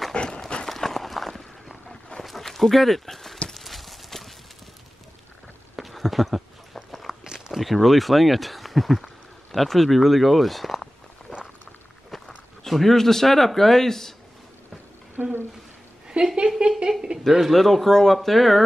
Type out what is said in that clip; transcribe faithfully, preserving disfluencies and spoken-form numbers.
Go get it. You can really fling it. That Frisbee really goes. So here's the setup, guys. There's Little Crow up there.